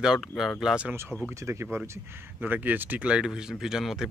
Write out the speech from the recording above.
Without ଗ୍ଲାସ୍ରେ ମୁଁ ସବୁ କିଛି ଦେଖିପାରୁଛି, ଯେଉଁଟାକି HD light vision ମୋତେ।